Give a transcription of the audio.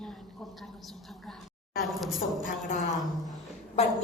งานกรมการขนส่งทางราง การขนส่งทางราง บัด